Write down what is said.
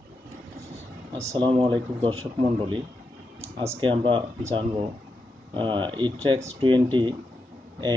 আসসালামু আলাইকুম দর্শক মণ্ডলী, আজকে আমরা জানব ইট্র্যাক্স 20।